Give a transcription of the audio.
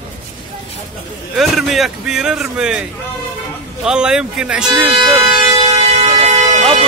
ارمي يا كبير ارمي، والله يمكن 20 قرش. أبو.